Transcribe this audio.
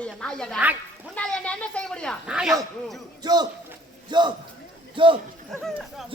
நாயடா. உன்னால என்ன என்ன செய்ய முடியும்? நாயா? Joe Joe Joe.